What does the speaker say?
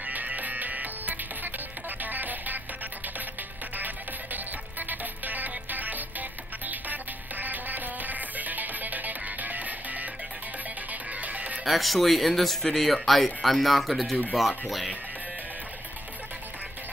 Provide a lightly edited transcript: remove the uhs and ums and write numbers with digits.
Actually, in this video, I'm not gonna do bot play.